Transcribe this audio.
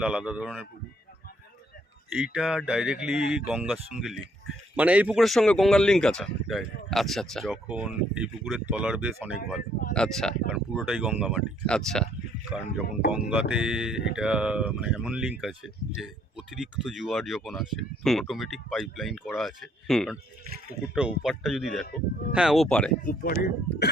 আলাদা ধরনের পুকুর। এইটা ডাইরেক্টলি গঙ্গার সঙ্গে লিঙ্ক। মানে এই পুকুরের সঙ্গে গঙ্গার লিঙ্ক আছে? ডাইরেক্ট। আচ্ছা আচ্ছা। যখন এই পুকুরের তলার বেশ অনেক ভালো, কারণ পুরোটাই গঙ্গা মাটি। কারণ যখন গঙ্গাতে এটা মানে এমন লিঙ্ক আছে যে অতিরিক্ত জোয়ার যখন আসে, automatic pipe line করা আছে। কারণ পুকুরটা ওপারটা যদি দেখো, হ্যাঁ, ও পারে। ওপারে।